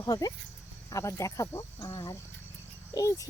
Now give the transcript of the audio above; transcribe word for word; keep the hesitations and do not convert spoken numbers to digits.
হবে, আবার দেখাবো। আর এই যে।